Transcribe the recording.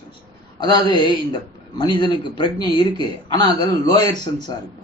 அதாவது இந்த மனிதனுக்கு பிரக்ஞை இருக்கு, ஆனால் அதெல்லாம் லோயர் சென்ஸாக இருக்கு.